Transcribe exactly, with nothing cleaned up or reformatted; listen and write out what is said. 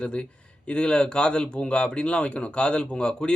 இதில் காதல் பூங்கா அப்படின்லாம் வைக்கணும். காதல் பூங்கா குடி.